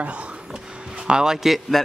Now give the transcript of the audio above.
I like it that